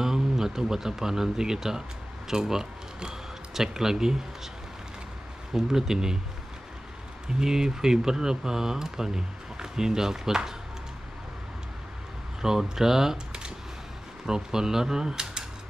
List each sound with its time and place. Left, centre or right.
0.0 s speech: centre
5.5 s speech: centre
7.3 s speech: centre
12.4 s speech: centre